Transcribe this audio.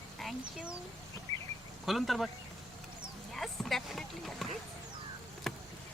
Thank you. खोलून तर बघ. येस, डेफिनेटली, नक्कीच.